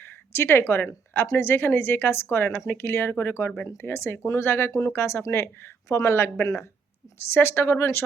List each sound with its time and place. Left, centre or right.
0.0 s a woman's voice: left